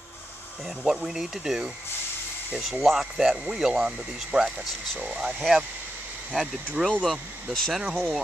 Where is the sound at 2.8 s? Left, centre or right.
Centre; by 5.3 s right.